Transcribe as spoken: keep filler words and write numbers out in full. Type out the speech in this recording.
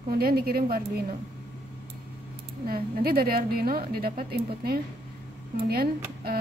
Kemudian dikirim ke Arduino. Nah, nanti dari Arduino didapat inputnya, kemudian.